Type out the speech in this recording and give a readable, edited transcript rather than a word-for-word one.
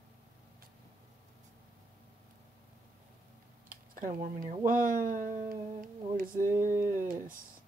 It's kind of warm in here. What? What is this?